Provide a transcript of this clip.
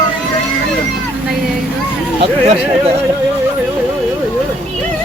10 ವರ್ಷ.